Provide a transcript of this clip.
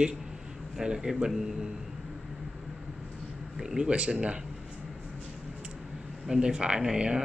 Đây là cái bình đựng nước vệ sinh nè. Bên tay phải này á.